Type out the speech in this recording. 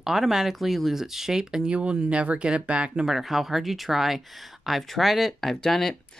Automatically lose its shape and you will never get it back no matter how hard you try. I've tried it, I've done it.